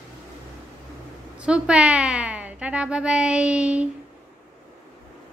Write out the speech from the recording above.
Super. Tata, bye.